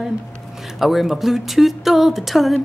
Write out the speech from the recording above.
I wear my Bluetooth all the time.